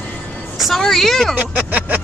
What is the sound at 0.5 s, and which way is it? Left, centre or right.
Speech, centre.